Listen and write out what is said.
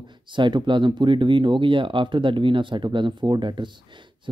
Cytoplasm पूरी division हो गई है। After the division of cytoplasm, four daughters।